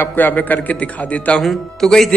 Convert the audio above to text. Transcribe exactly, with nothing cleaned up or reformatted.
आपको यहाँ पे करके दिखा देता हूँ। तो गाइस।